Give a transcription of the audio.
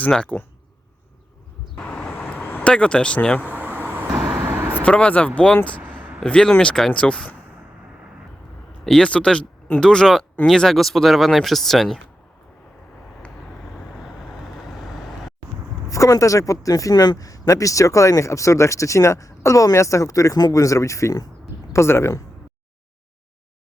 Znaku. Tego też nie. Wprowadza w błąd wielu mieszkańców. Jest tu też dużo niezagospodarowanej przestrzeni. W komentarzach pod tym filmem napiszcie o kolejnych absurdach Szczecina albo o miastach, o których mógłbym zrobić film. Pozdrawiam.